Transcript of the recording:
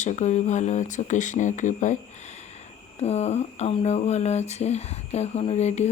আশা করি ভালো আছো কৃষ্ণের কৃপায়। তো আমরাও ভালো আছি। তো এখন রেডি।